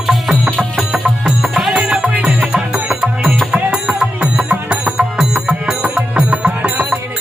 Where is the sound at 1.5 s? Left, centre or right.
Centre.